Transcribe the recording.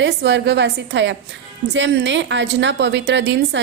સ્વર્ગવાસી થયા, જેમને આજના પવિત્ર દિન.